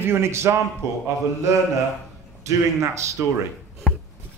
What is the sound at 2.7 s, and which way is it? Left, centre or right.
Speech, right.